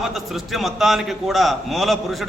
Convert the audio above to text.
సృష్టి మొత్తానికి కూడా మూల పురుషుడు.